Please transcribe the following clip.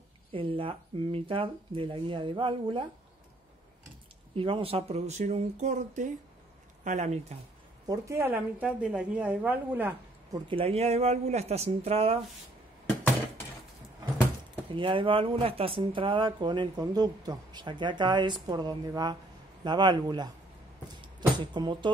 En la mitad de la guía de válvula y vamos a producir un corte a la mitad. ¿Por qué a la mitad de la guía de válvula? Porque la guía de válvula está centrada, con el conducto, ya que acá es por donde va la válvula. Entonces, como todo